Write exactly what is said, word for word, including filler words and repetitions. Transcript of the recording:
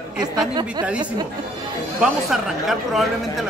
Están invitadísimos. Vamos a arrancar probablemente la